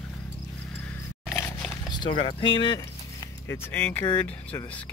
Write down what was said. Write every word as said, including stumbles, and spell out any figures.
Still gotta paint it. It's anchored to the